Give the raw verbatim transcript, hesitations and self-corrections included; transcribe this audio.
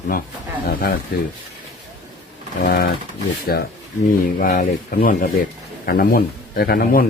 เนาะเอ่อถ้าซื้อ แต่ว่าลูกจะมีว่าเลขคำนวณกับเลขขันน้ำมนต์แต่ขันน้ำมนต์